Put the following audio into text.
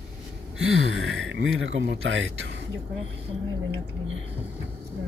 Mira cómo está esto. Yo creo que estamos en la clínica.